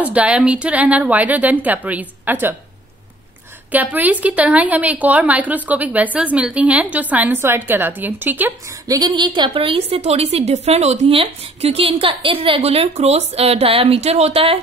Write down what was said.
Diameter and are wider than capillaries. अच्छा, capillaries की तरह ही हमें एक और माइक्रोस्कोपिक वेसल्स मिलती हैं जो साइनसॉइड कहलाती हैं, ठीक है। लेकिन ये कैपिलरीज से थोड़ी सी डिफरेंट होती हैं क्योंकि इनका irregular cross diameter होता है।